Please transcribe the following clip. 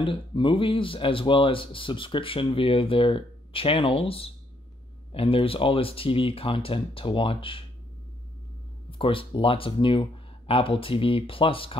Movies, as well as subscription via their channels. And there's all this TV content to watch. Of course, lots of new Apple TV Plus.